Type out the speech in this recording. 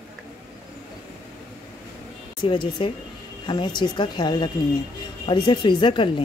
इसी वजह से हमें इस चीज़ का ख्याल रखनी है और इसे फ्रीज़र कर लें।